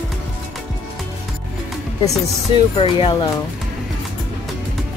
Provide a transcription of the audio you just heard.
This is super yellow.